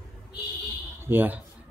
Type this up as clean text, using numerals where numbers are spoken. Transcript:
Yeah.